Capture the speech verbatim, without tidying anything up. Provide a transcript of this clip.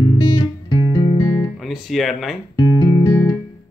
अनि C add nine.